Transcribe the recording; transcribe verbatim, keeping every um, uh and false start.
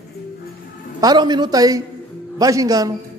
Para um minuto aí, vai gingando.